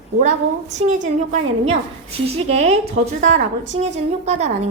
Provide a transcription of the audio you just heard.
뭐라고 칭해지는 효과냐면요. 지식의 저주다라고 칭해지는 효과다라는.